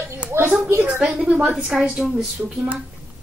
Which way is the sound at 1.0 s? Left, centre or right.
Centre.